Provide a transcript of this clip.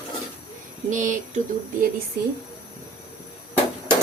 নিয়ে একটু দুধ দিয়ে দিছি।